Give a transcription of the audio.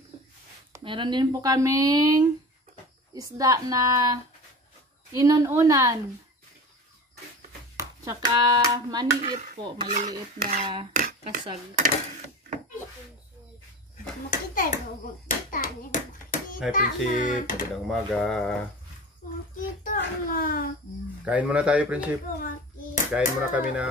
Meron din po kaming isda na inununan. Tsaka maniit po, maliliit na kasag. Makita mo, makita niya. Hi, Prinsip. Magandang umaga. Makita na. Kain muna tayo, Prinsip. Makita. Kain muna kami na.